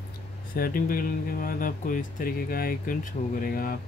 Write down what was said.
Setting पे click करने के बाद आपको इस तरीके का आइकन शो करेगा। आप।